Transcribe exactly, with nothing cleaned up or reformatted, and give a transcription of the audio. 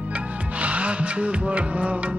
हाथ बढ़ाओ।